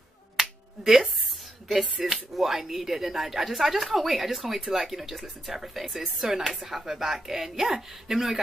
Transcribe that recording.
This is what I needed, and I just can't wait. I just can't wait to, like, you know, just listen to everything. So it's so nice to have her back. And yeah, let me know what you